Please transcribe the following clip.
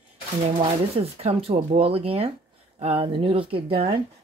And then while this has come to a boil again, the noodles get done.